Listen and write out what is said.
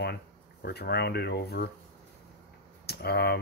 One where it's rounded over.